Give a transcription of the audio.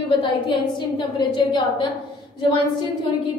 बताई थी Einstein temperature क्या होता है। जब आइंस्टीन थ्योरी की।